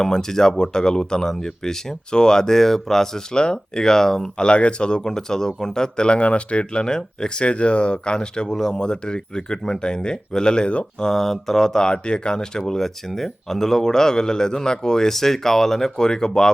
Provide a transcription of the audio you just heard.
మంచి జాబ్ కొట్టగలుగుతాను అని చెప్పేసి. సో అదే ప్రాసెస్ లో ఇక అలాగే చదువుకుంటా చదువుకుంటా తెలంగాణ స్టేట్ లోనే ఎక్సైజ్ కానిస్టేబుల్ గా మొదటి రిక్రూట్మెంట్ అయింది, వెళ్ళలేదు. తర్వాత ఆర్టీఏ కానిస్టేబుల్ గా వచ్చింది, అందులో కూడా వెళ్ళలేదు. నాకు ఎస్ఐ కావాలనే కోరిక బాగా.